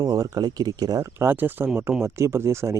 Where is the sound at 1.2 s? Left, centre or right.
Right.